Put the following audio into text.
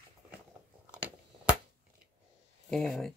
There we